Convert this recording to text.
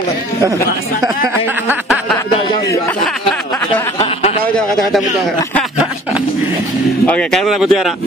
Jauh, kata-kata mutiara. Oke, kata mutiara.